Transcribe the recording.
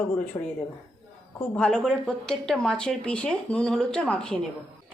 গুঁড়ো ছড়িয়ে দেবো। খুব ভালো করে প্রত্যেকটা মাছের পিসে নুন হলুদটা মাখিয়ে নেব।